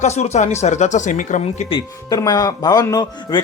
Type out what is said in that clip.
बकासूरचा आणि सर्जाचा सेमी क्रमांक किती? तर भावांनो.